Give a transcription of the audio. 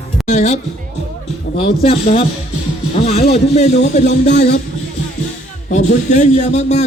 ใช่ครับ กะเพราแซ่บนะครับ อาหารอร่อยทุกเมนูครับไปลองได้ครับ ขอบคุณเจ๊เฮียมากๆ